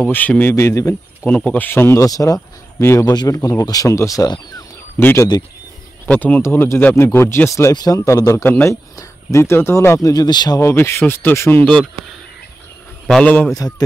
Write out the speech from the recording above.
অবশ্যই মেয়ে বিয়ে দিবেন, কোনো প্রকার সন্দেহ ছাড়া বিয়ে বসবেন, কোনো প্রকার সন্দেহ ছাড়া। দুইটা দিক, প্রথমত হলো যদি আপনি গর্জিয়াস লাইফ চান তাহলে দরকার নাই। দ্বিতীয়ত হলো আপনি যদি স্বাভাবিক, সুস্থ, সুন্দর, ভালোভাবে থাকতে